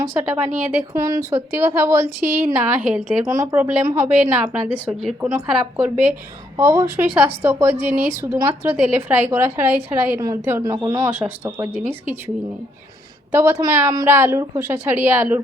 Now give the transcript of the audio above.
সমোসাটা বানিয়ে দেখুন, সত্যি কথা বলছি, না হেলথের কোনো প্রবলেম হবে, না আপনাদের শরীর কোনো খারাপ করবে। অবশ্যই স্বাস্থ্যকর জিনিস, শুধুমাত্র তেলে ফ্রাই করা ছাড়া এর মধ্যে অন্য কোনো অস্বাস্থ্যকর জিনিস কিছুই নেই। তো প্রথমে আমরা আলুর খোসা ছাড়িয়ে আলুর